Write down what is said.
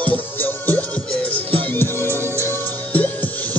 Your thirsty ass.